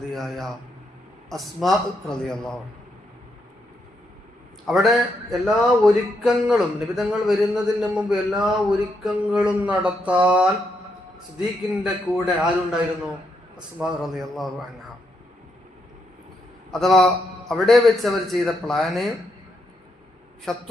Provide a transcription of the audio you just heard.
ായ അസ്മാ റളിയല്ലാഹു അൻഹ. അവിടെ എല്ലാ ഒരുക്കങ്ങളും, നബിതങ്ങൾ വരുന്നതിന് മുമ്പ് എല്ലാ ഒരുക്കങ്ങളും നടത്താൻ സിദ്ദീഖിന്റെ കൂടെ ആരുണ്ടായിരുന്നു? അസ്മാ റളിയല്ലാഹു അൻഹ. അഥവാ അവിടെ വെച്ച് അവർ ചെയ്ത പ്ലാന്, ശത്രു